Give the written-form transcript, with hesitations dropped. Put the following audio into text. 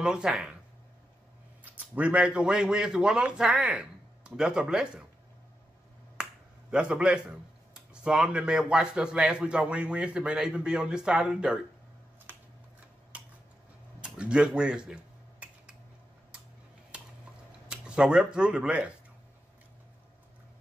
More time. We made the Wing Wednesday one more time. That's a blessing. That's a blessing. Some that may have watched us last week on Wing Wednesday may not even be on this side of the dirt. Just Wednesday. So we're truly blessed.